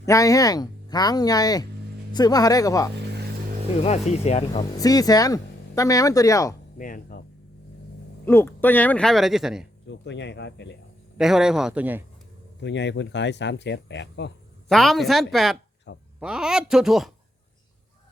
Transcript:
ใหญ่แห้งหางใหญ่ซื้อมาหาได้ก็พอ ซื้อมา400,000ครับ 400,000แต่แม่มันตัวเดียว แม่นครับ ลูกตัวใหญ่มันขายไปได้ที่สนี่ ลูกตัวใหญ่ขายไปแล้ว ได้เท่าไรพอตัวใหญ่ ตัวใหญ่เพิ่นขาย380,000ก็ 380,000 ครับ ป๊าดทั่ว